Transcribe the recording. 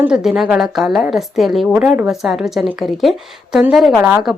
ದಿನಗಳ ಕಾಲ ರಸ್ತೆಯಲ್ಲಿ ಓಡಾಡುವ ಸಾರ್ವಜನಿಕರಿಗೆ ತೊಂದರೆಗಳಾಗ.